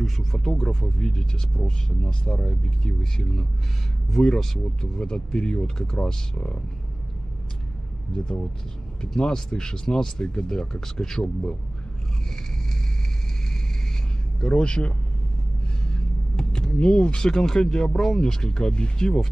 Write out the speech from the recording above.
Плюс у фотографов, видите, спрос на старые объективы сильно вырос вот в этот период как раз, где-то вот 15-16 года, как скачок был. Короче, ну, в секонд-хенде я брал несколько объективов.